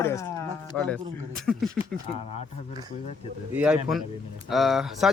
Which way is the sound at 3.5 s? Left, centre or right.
Centre.